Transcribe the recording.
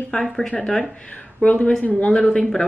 5% done. We're only missing one little thing, but I